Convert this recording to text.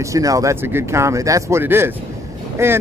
Chanel, that's a good comment. That's what it is. And